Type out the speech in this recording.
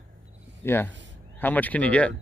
Yeah. How much can you get?